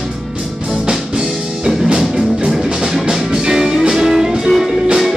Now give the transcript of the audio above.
(no speech)